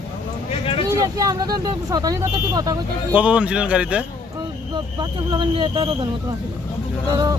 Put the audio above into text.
কি দেখি আমরা তো শতানি কথা কি কথা কইতেছি। কতজন ছিলেন গাড়িতে? ওই বাচ্চাগুলো নিয়ে 13 জন মতো আছিল, 13।